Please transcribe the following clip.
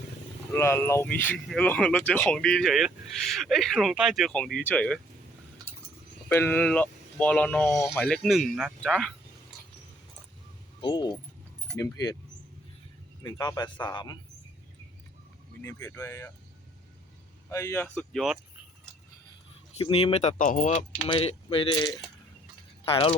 เราเจอของดีเฉย เอ้ยลงใต้เจอของดีเฉยเว้ย เป็นบลนหมายเลข1นะจ๊ะ โอ้ nameplate 1983มี nameplate ด้วยอะ ไอ้ยะสุดยอด คลิปนี้ไม่ตัดต่อเพราะว่าไม่ได้ ถ่ายแล้ว